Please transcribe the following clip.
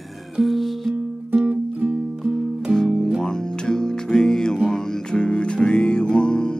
1, 2, 3, 1, 2, 3, 1.